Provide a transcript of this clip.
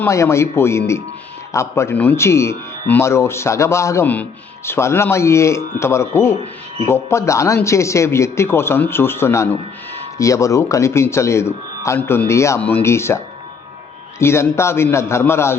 స్వర్ణమయమైపోయింది. అప్పటి నుంచి మరో సగభాగం స్వర్ణమయ్యేంతవరకు గొప్ప దానం చేసే వ్యక్తి కోసం చూస్తున్నాను. ఎవరూ కనిపించలేదు అంటుంది ఆ ముంగీస. ఇదంతా విన్న ధర్మరాజు.